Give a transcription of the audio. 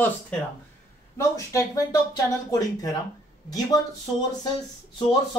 First theorem. Now statement of channel coding theorem. Given source.